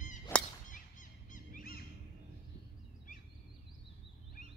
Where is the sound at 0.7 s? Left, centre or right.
Left.